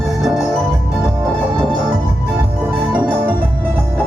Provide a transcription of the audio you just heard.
(no speech)